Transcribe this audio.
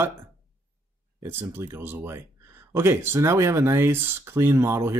It simply goes away. Okay, so now we have a nice clean model here.